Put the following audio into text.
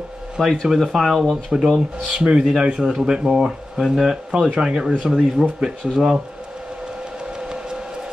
Later with the file, once we're done, smooth it out a little bit more, and probably try and get rid of some of these rough bits as well.